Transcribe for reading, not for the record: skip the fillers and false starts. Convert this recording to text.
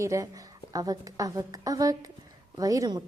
அவக் அவக் அவக் வயிறு.